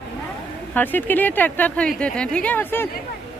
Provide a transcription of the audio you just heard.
हर्षित के लिए ट्रैक्टर खरीद देते हैं, ठीक है हर्षित?